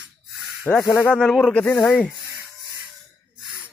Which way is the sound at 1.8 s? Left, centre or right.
Centre.